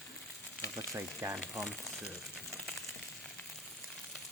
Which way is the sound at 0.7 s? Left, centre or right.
Right.